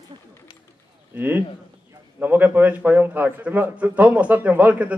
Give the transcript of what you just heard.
I no mogę powiedzieć paniom tak, tą ostatnią walkę.